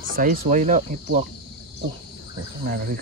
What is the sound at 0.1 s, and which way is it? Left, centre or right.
Speech, right.